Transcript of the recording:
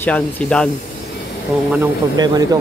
Sedan, kung anong problema nito.